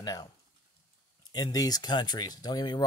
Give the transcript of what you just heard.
Now, in these countries. Don't get me wrong.